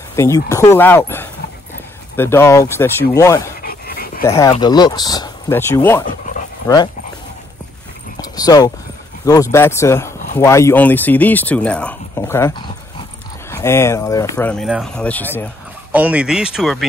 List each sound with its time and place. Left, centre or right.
0.1 s speech: centre
3.6 s dog: left
4.2 s speech: centre
6.0 s dog: left
6.7 s speech: centre
8.2 s speech: centre